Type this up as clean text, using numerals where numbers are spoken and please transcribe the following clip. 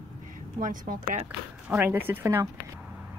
One small crack. Alright, that's it for now.